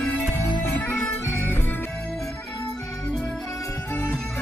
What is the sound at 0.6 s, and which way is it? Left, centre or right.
Music, left.